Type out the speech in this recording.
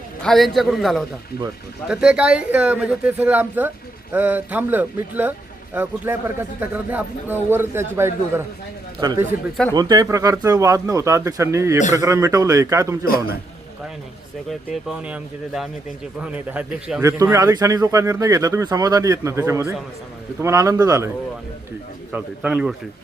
हा यांच्याकडून झाला होता. बरं बरं तर ते काय म्हणजे ते सगळं आमचं थांबलं, मिटलं. कुठल्याही प्रकारची तक्रार नाही. आपण वर त्याची बाईट घेऊ जरा. चालेल. पेशंट चला. कोणत्याही प्रकारचं वाद न होता अध्यक्षांनी हे प्रकरण मिटवलंय, काय तुमची भावना आहे? काय नाही, सगळे ते पाहुणे आमचे, ते आम्ही त्यांचे पाहुणे आहेत. अध्यक्ष म्हणजे तुम्ही अध्यक्षांनी जो काय निर्णय घेतला, तुम्ही समाधानी येत ना त्याच्यामध्ये? समाधानी. म्हणजे तुम्हाला आनंद झालाय? हो, आनंद. ठीक आहे, चालतंय, चांगली गोष्ट आहे.